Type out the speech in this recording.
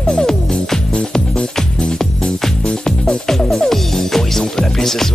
Boris, on peut l'appeler ce soir.